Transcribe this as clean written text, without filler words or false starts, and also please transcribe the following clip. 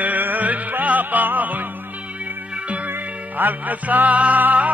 ባባ ሆይ አልቅሳ።